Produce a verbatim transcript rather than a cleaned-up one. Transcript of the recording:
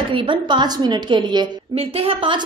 तकरीबन पाँच मिनट के लिए। मिलते हैं पाँच।